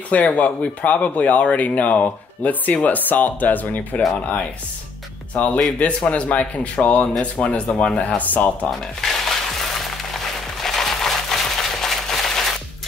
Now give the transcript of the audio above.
Clear what we probably already know, let's see what salt does when you put it on ice. So I'll leave this one as my control and this one is the one that has salt on it.